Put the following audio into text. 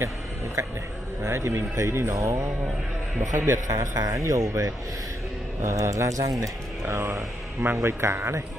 Bên cạnh này. Đấy, thì mình thấy thì nó khác biệt khá khá nhiều về la răng này, mang vây cá này.